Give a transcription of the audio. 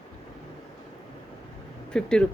50.